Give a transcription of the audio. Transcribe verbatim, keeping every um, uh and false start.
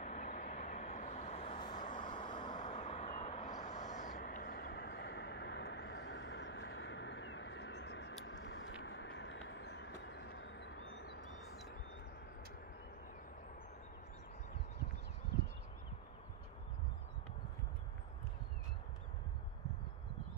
(no speech)